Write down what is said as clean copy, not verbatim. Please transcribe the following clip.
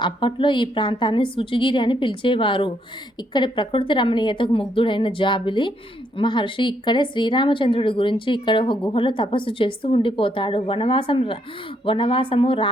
అప్పట్లో ఈ ప్రాంతాన్ని సుచిగిరి అని పిలిచేవారు. ఇక్కడి ప్రకృతి రమణీయతకు ముగ్ధుడైన జాబాలి మహర్షి ఇక్కడే శ్రీరామచంద్రుడి గురించి ఇక్కడ ఒక గుహలో తపస్సు చేస్తూ ఉండిపోతాడు. వనవాసము.